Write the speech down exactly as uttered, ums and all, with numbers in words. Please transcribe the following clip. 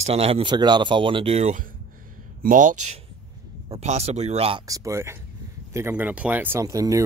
Done. I haven't figured out if I want to do mulch or possibly rocks, but I think I'm gonna plant something new.